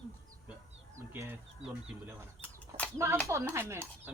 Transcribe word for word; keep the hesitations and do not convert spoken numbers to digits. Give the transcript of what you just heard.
ก็มันแกลนถิ่มไปแล้วนะ มาเอาต้นมาให้แม่